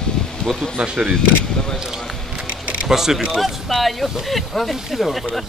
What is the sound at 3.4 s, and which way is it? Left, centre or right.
Speech, centre.